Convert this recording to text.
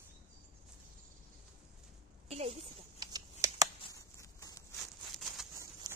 Лиля, иди сюда.